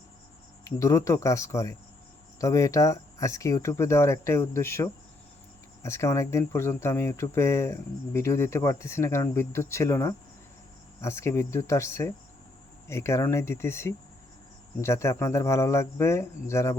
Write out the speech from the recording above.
দ্রুত কাজ করে। তবে এটা আজকে ইউটিউবে দেওয়ার একটাই উদ্দেশ্য, আজকে অনেক দিন পর্যন্ত আমি ইউটিউবে ভিডিও দিতে পারতেছি না, কারণ বিদ্যুৎ ছিল না। আজকে বিদ্যুৎ আসছে, এই কারণেই দিতেছি, যাতে আপনাদের ভালো লাগবে। যারা।